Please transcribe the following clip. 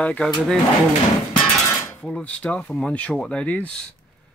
Bag over there full of stuff. I'm unsure what that is.